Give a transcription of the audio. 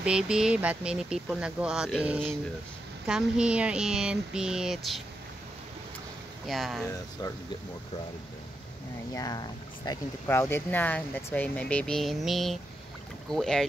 Baby, but many people na go out and come here in beach. Yeah. Yeah, it's starting to get more crowded now. Yeah, starting to crowded na. That's why my baby and me go early.